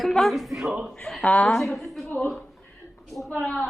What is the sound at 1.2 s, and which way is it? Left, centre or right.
Speech, centre.